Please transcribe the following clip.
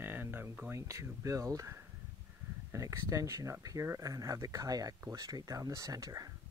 And I'm going to build an extension up here and have the kayak go straight down the center.